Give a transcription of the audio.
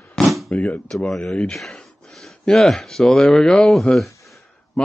When you get to my age. Yeah, so there we go. The